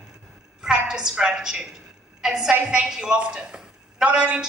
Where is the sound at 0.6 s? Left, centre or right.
Centre.